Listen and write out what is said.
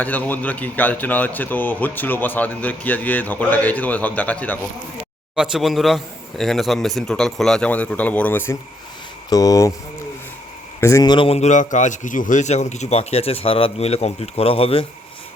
আচ্ছা দেখো বন্ধুরা, কী কাজ হচ্ছে না হচ্ছে, তো হচ্ছিলো বা সারাদিন ধরে কী আজকে ধকলটা গেছে তোমাদের সব দেখাচ্ছি। দেখো আচ্ছা বন্ধুরা, এখানে সব মেশিন টোটাল খোলা আছে, আমাদের টোটাল বড় মেশিন। তো মেশিনগুলো বন্ধুরা কাজ কিছু হয়েছে, এখন কিছু বাকি আছে, সারা রাত মিলে কমপ্লিট করা হবে।